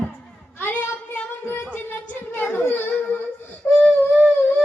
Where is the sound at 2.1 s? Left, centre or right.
Left.